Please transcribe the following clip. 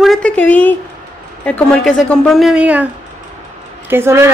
Taburete que vi, como el que se compró mi amiga, que solo era.